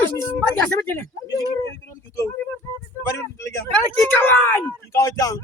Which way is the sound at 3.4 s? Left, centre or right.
Left.